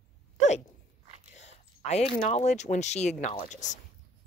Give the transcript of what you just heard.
Good. I acknowledge when she acknowledges.